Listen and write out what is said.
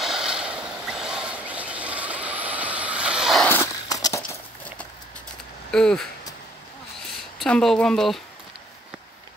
Ooh. Tumble wumble.